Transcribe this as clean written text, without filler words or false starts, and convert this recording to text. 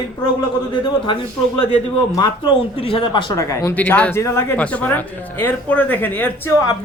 Pro গুলো কত দিয়ে দেবো? 13 প্রো গুলো দিয়ে দিব মাত্র 29,500 টাকায়। 29,500 যার যেটা লাগে নিতে পারেন। আচ্ছা। এরপরে দেখেন, এর চেয়েও।